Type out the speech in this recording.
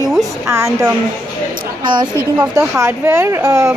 Use. And speaking of the hardware,